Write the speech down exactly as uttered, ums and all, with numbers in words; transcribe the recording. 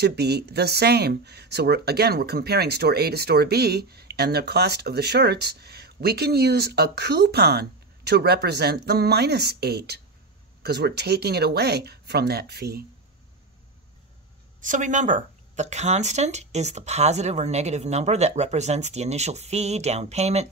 to be the same. So we're again, we're comparing store A to store B and the cost of the shirts. We can use a coupon to represent the minus eight because we're taking it away from that fee. So remember, the constant is the positive or negative number that represents the initial fee, down payment,